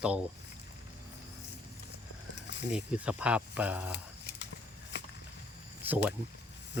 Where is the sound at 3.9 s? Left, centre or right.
Left.